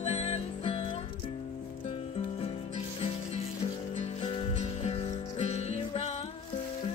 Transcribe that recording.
And for me, we rise.